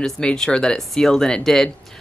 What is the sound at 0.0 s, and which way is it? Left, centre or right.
Speech, centre.